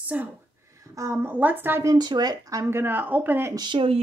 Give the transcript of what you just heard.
So let's dive into it. I'm gonna open it and show you.